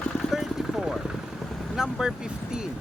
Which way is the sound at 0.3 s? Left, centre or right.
Centre.